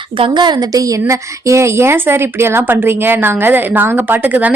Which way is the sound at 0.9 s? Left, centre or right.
Right.